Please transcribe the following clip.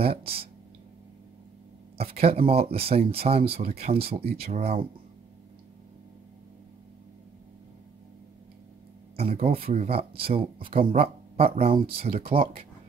I've kept them all at the same time so they cancel each other out. And I go through that till I've gone back round to the clock.